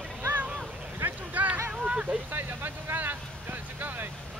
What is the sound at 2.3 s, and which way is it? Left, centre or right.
Vehicle, right.